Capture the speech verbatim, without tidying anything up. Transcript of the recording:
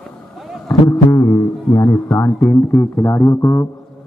फिर से यानी शान टेंट के खिलाड़ियों को।